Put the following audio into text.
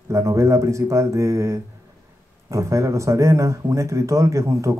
La novela principal de Rafael Arozarena, un escritor que junto